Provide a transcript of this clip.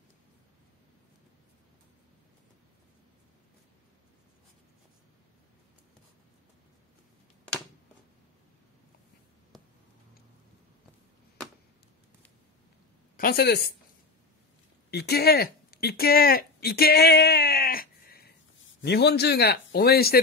完成です。いけーいけーいけー、日本中が応援してる。